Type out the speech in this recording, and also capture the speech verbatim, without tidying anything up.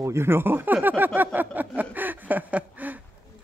You know.